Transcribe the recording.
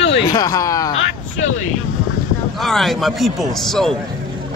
Chili. Hot chili. All right, my people. So